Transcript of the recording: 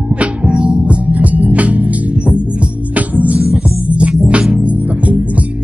(no speech)